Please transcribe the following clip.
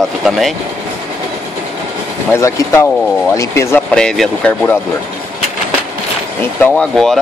Também. Mas aqui tá a limpeza prévia do carburador. Então agora